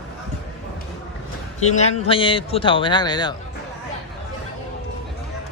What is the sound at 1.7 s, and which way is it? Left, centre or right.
A man's voice, left.